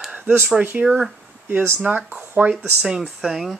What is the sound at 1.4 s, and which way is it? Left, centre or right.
Speech, right.